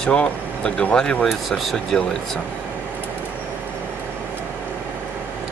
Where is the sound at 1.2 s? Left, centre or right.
Centre.